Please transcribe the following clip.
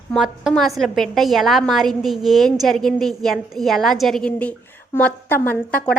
మొత్తం అసలు బిడ్డ ఎలా మారింది, ఏం జరిగింది, ఎలా జరిగింది మొత్తం అంతా కూడా.